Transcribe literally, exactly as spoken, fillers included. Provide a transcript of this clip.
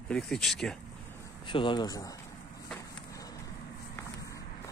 Электрические. Все загажено.